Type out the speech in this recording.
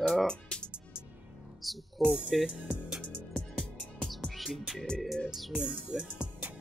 La sikhophe, siwushintshe, siwenze.